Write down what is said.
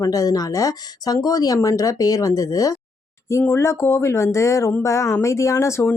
பண்ணுறதுனால சங்கோதி அம்மன்ற பேர் வந்தது. இங்குள்ள கோவில் வந்து ரொம்ப அமைதியான சூழ்நிலை.